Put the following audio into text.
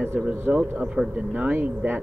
As a result of her denying that